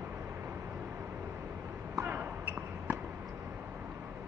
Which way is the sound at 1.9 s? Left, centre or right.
Right.